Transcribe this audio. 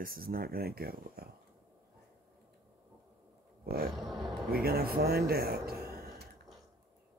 This is not going to go well. But we're going to find out.